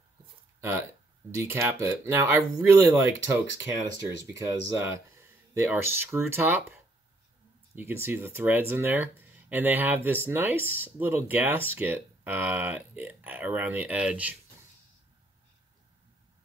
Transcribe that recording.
Decap it. Now, I really like Toaks canisters because they are screw top. You can see the threads in there. And they have this nice little gasket around the edge.